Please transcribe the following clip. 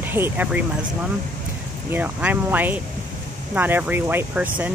Hate every Muslim. You know, I'm white. Not every white person.